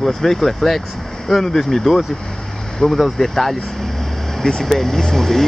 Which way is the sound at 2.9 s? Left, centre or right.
Centre.